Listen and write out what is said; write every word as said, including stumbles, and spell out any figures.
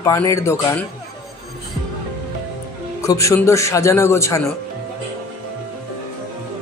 পানের দোকান, খুব সুন্দর সাজানো গোছানো।